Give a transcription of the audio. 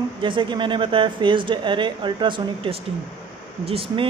जैसे कि मैंने बताया phased array ultrasonic testing, जिसमें।